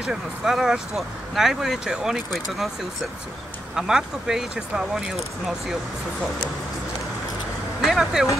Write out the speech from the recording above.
Književno stvaralaštvo najbolje će oni koji to nose u srcu, a Matko Pejić je Slavoniju nosio sa sobom. Nema te.